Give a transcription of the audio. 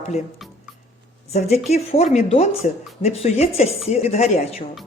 Завдяки формі донця не псується сир від гарячого.